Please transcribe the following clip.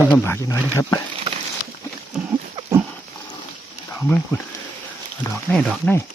ลำบากจังน้อยนะครับ เอาเบิ่งคุณ เอาดอกในดอกใน